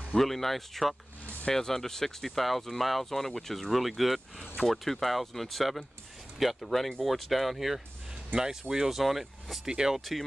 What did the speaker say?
Really nice truck. Has under 60,000 miles on it, which is really good for 2007. Got the running boards down here. Nice wheels on it. It's the LT.